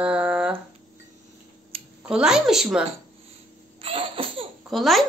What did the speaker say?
Kolaymış mı? Kolay.